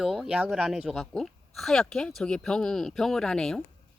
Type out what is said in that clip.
약을 안 해줘갖고 하얗게 저게 병을 하네요.